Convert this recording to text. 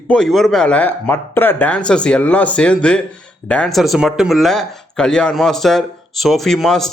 இப்போ இவர் மேலே மற்ற டான்சர்ஸ் எல்லாம் சேர்ந்து, டான்சர்ஸ் மட்டும் இல்லை, கல்யாண் மாஸ்டர், சோஃபி மாஸ்டர்.